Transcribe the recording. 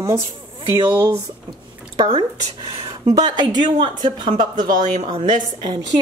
Almost feels burnt, but I do want to pump up the volume on this and here.